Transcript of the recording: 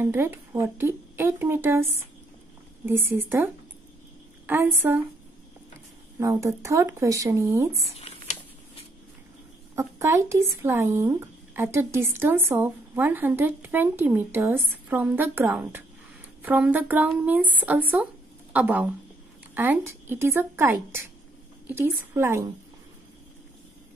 148 meters. This is the answer. Now the third question is, a kite is flying at a distance of 120 meters from the ground. From the ground means also above, and it is a kite. It is flying.